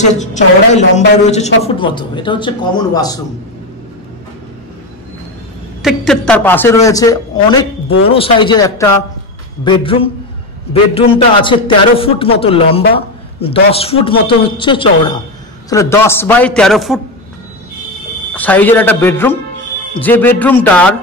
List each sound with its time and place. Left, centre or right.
0.0 s a woman's voice: left
5.8 s a woman's voice: centre
18.3 s a man's voice: centre